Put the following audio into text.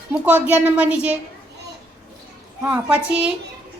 મૂકો 11 નંબર નીચે. હા, પછી.